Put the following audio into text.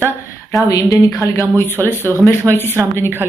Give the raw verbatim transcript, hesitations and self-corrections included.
და რავი, იმდენი ქალი გამოიცვალეს, ღმერთმა იცის რამდენი ქალი.